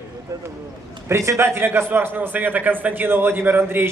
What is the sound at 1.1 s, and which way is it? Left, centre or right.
Speech, right.